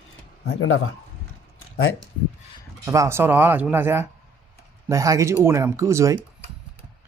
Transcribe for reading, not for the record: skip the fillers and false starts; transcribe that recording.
Đấy, chúng ta vào. Đấy. Vào sau đó là chúng ta sẽ đây, hai cái chữ U này làm cữ dưới.